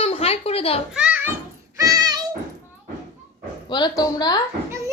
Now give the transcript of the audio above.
High করে দাও, বলো তোমরা।